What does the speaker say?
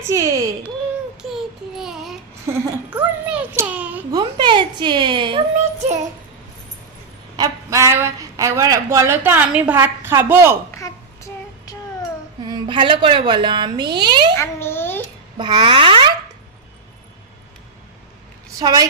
ঘুম পেয়েছে। একবার বলো তো, আমি ভাত খাবো। ভালো করে বলো, আমি ভাত। সবাই।